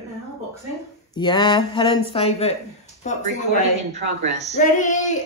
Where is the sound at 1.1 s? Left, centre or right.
Centre.